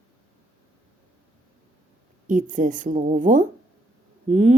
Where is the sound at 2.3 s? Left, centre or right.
Right.